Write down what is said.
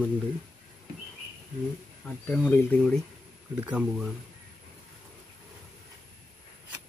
ഉണ്ട്. ഇനി മറ്റേ മുറിയിലത്തേക്കും കൂടി എടുക്കാൻ പോവുകയാണ്.